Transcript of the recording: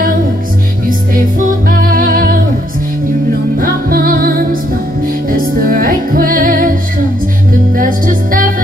You stay for hours. You know my mom's mom. Ask the right questions, but that's just never.